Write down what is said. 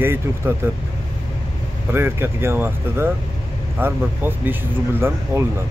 ГАИ to'xtatib проверка qilgan vaqtida har bir post 500 rubldan olinadi.